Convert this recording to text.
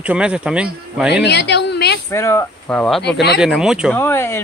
8 meses también, imagínense. El mío es de un mes. Pero porque no tiene mucho. No, el